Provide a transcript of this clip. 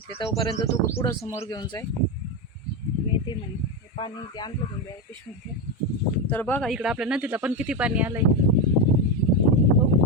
ते तोपर्यंत तू पुढं समोर घेऊन जाय. मी ते म्हणे हे पाणी ते आणलं घेऊन बॅग पिशवीत. तर बघा, इकडं आपल्या नदीला पण किती पाणी आलंय.